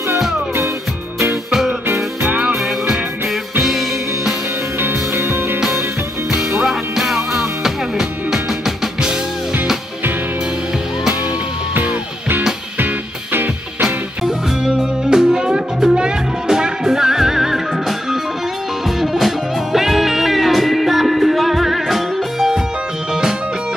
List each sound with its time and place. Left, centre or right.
2.5 s music: centre
4.7 s music: right
6.6 s music: centre
11.7 s music: right
13.8 s music: centre